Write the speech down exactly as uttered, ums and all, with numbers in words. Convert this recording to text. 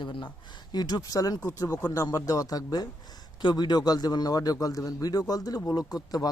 দেবেন না। YouTube channel কর্তৃপক্ষের নাম্বার দেওয়া থাকবে, কেউ ভিডিও কল দেবেন না, অডিও কল দেবেন। ভিডিও কল দিলে ব্লক করতে বাধ্য।